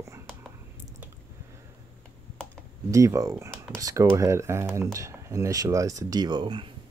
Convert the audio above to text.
Devo. Let's go ahead and initialize the Devo.